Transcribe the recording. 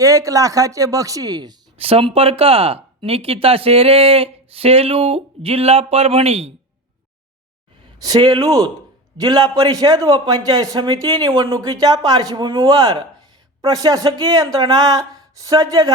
1 लाखाचे बक्षीस. संपर्क निकिता सेरे, सेलू, जिल्हा परभणी. सेलूत जिल्हा परिषद व पंचायत समिती निवडणुकीच्या पार्श्वभूमीवर प्रशासकीय यंत्रणा सज्ज.